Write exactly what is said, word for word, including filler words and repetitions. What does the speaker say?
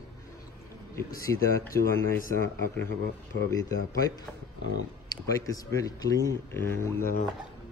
You can see that too, a nice uh, Akrapovic uh, pipe. Um, bike is very clean and uh,